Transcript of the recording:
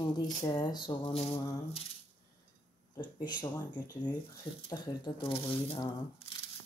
İndi isə soğanımı 4-5 soğan götürüb xırda-xırda doğrayıram.